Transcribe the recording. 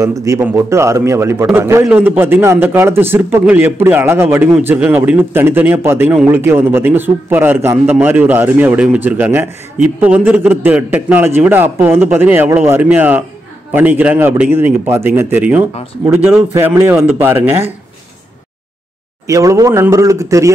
வந்து தீபம் போட்டு அருமையாக வழிபடுறாங்க. கோயில் வந்து பார்த்தீங்கன்னா அந்த காலத்து சிற்பங்கள் எப்படி அழகாக வடிவமைச்சிருக்காங்க அப்படின்னு தனித்தனியாக பார்த்தீங்கன்னா உங்களுக்கே வந்து பார்த்தீங்கன்னா சூப்பராக இருக்குது. அந்த மாதிரி ஒரு அருமையாக வடிவமைச்சிருக்காங்க. இப்போ வந்து இருக்கிற டெக்னாலஜி விட அப்போ வந்து பார்த்தீங்கன்னா எவ்வளோ அருமையாக பண்ணிக்கிறாங்க அப்படிங்கிறது நீங்கள் பார்த்தீங்கன்னா தெரியும். முடிஞ்சளவு ஃபேமிலியாக வந்து பாருங்கள். எவ்வளவோ நண்பர்களுக்கு தெரிய.